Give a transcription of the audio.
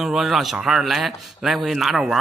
说让小孩来来回拿着玩。